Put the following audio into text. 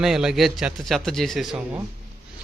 Luggage చెత్త చెత్త చేసేసాము.